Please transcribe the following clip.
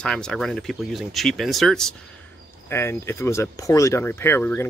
Times I run into people using cheap inserts, and if it was a poorly done repair, we were going to